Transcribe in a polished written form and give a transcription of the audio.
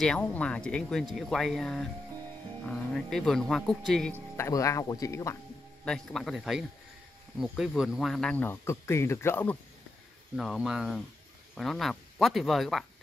Chéo mà chị Ánh Quyên chỉ quay cái vườn hoa cúc chi tại bờ ao của chị các bạn. Đây các bạn có thể thấy này, một cái vườn hoa đang nở cực kỳ rực rỡ luôn, nở mà phải nói là quá tuyệt vời các bạn.